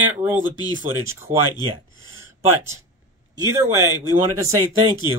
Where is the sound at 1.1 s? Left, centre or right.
Centre.